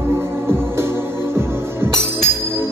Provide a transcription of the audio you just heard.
(no speech)